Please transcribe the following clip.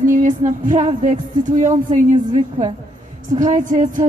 Nim jest naprawdę ekscytujące i niezwykłe. Słuchajcie, ja cały